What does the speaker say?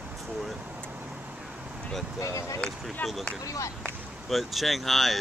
for it. But it was pretty cool looking. But Shanghai.